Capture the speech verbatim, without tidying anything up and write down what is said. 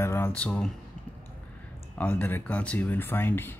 Also all the records you will find.